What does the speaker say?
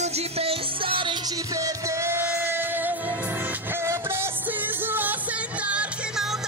De pensar em te perder, eu preciso aceitar que não.